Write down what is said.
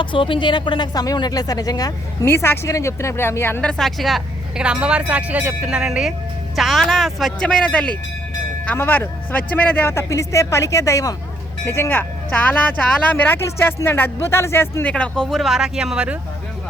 Open చేయడానికి కూడా నాకు సమయం ఉండట్లేదు సార్. నిజంగా మీ సాక్షిగా నేను చెప్తున్నాను, ఇప్పుడు మీ అందరి సాక్షిగా, ఇక్కడ అమ్మవారి సాక్షిగా చెప్తున్నానండి. చాలా స్వచ్ఛమైన తల్లి అమ్మవారు, స్వచ్ఛమైన దేవత, పిలిస్తే పలికే దైవం. నిజంగా చాలా చాలా మిరాకిల్స్ చేస్తుందండి, అద్భుతాలు చేస్తుంది ఇక్కడ కొవ్వూరు వారాహి అమ్మవారు.